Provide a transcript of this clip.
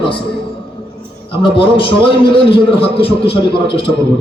আছে। আমরা বরং সবাই মিলে নিজেদের হাতকে শক্তিশালী করার চেষ্টা করব।